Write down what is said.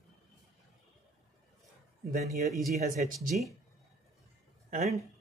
Then here EG has HG and